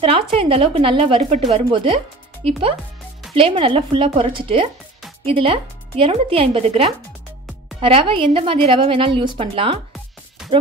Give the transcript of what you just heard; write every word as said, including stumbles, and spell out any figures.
திராட்சை இந்த அளவுக்கு நல்லா வறுப்பட்டு வரும்போது இப்போ ஃப்ளேமை நல்லா ஃபுல்லாக குறைச்சிட்டு இதில் இரநூத்தி ஐம்பது கிராம் ரவை, எந்த மாதிரி ரவை வேணாலும் யூஸ் பண்ணலாம்.